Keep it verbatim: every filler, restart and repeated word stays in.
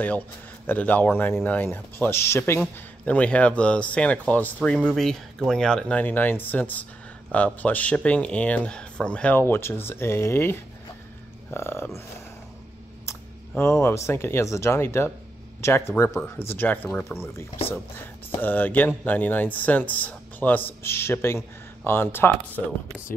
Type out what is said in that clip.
Sale at a dollar ninety-nine plus shipping. Then we have the Santa Claus three movie going out at ninety-nine cents uh, plus shipping, and From Hell, which is a, um, oh, I was thinking, yeah, it's a Johnny Depp, Jack the Ripper. It's a Jack the Ripper movie. So, uh, again, ninety-nine cents plus shipping on top. So we'll see.